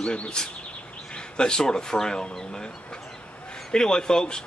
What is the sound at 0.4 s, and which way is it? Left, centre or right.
Speech, centre.